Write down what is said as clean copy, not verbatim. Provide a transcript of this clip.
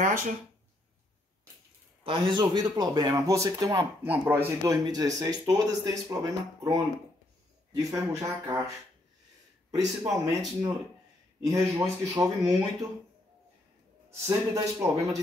Caixa, tá resolvido o problema. Você que tem uma Bros em 2016, todas têm esse problema crônico de enferrujar a caixa. Principalmente em regiões que chove muito, sempre dá esse problema de